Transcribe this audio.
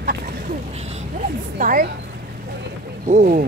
Star? Oo.